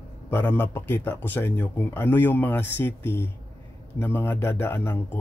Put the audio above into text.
Para mapakita ko sa inyo kung ano yung mga city na mga dadaanan ko.